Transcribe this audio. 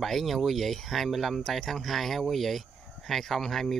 7 nha quý vị, 25 tây tháng 2 ha quý vị, 2020.